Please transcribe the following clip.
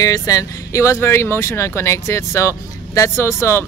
And it was very emotional connected. So that's also